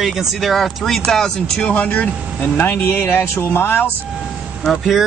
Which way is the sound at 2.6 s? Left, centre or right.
Left.